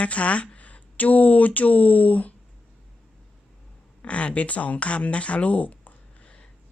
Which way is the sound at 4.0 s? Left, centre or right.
Left.